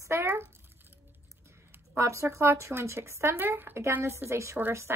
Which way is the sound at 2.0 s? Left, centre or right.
Right.